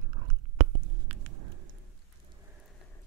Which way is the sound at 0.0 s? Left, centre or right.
Right.